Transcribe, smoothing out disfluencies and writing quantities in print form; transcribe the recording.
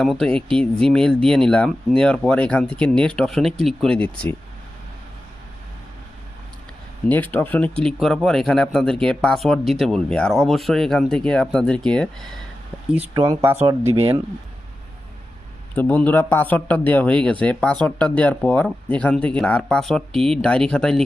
মতো একটি জিমেইল দিয়ে নিলাম। নেওয়ার পর এখান থেকে নেক্সট অপশনে ক্লিক করে দিচ্ছি। নেক্সট অপশনে ক্লিক করার পর এখানে আপনাদেরকে পাসওয়ার্ড দিতে বলবে, আর অবশ্যই এখান থেকে আপনাদেরকে স্ট্রং পাসওয়ার্ড দিবেন। তো বন্ধুরা, পাসওয়ার্ডটা দেওয়া হয়ে গেছে। পাসওয়ার্ডটা দেওয়ার পর এখান থেকে আর পাসওয়ার্ডটি ডায়েরি খাতায়।